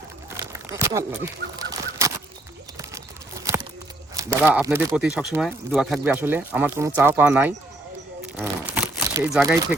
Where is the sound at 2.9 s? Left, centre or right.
Centre.